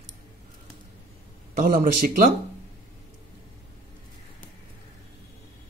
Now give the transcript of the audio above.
তাহলে আমরা শিখলাম।